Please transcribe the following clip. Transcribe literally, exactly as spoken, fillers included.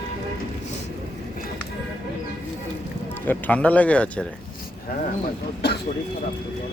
এ ঠান্ডা লেগে আছে রে। হ্যাঁ, শরীর খারাপ।